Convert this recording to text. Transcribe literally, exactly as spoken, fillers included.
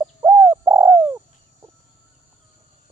(no speech)